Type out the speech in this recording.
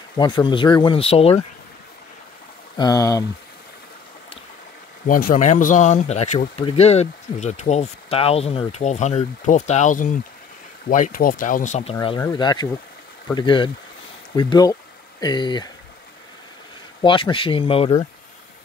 One from Missouri Wind and Solar. One from Amazon that actually worked pretty good. It was a 12,000 or 1,200, 12,000 white 12,000 something or other. It actually worked pretty good. We built a wash machine motor.